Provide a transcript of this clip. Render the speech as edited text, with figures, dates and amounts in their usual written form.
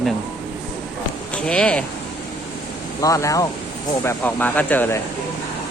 หนึ่ง โอเค รอดแล้วโหแบบออกมาก็เจอเลย